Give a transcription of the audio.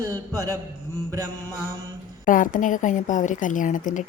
പരബ്രഹ്മം. പ്രാർത്ഥനയൊക്കെ കഴിഞ്ഞപ്പോൾ അവർ കല്യാണത്തിന്റെ.